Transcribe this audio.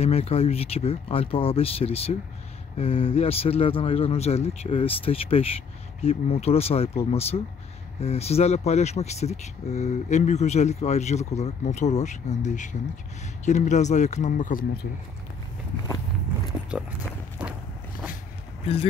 MK 102B Alpa A5 serisi. Diğer serilerden ayıran özellik Stage 5 bir motora sahip olması. Sizlerle paylaşmak istedik. En büyük özellik ve ayrıcalık olarak motor var. Yani değişkenlik. Gelin biraz daha yakından bakalım motora. Bu tarafta. Bildiğiniz